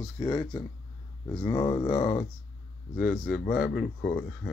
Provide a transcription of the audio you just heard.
Was created. There's no doubt that the Bible.